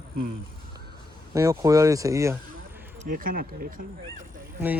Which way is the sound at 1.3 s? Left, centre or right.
Centre.